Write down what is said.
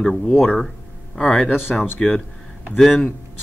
Underwater. All right, that sounds good. Then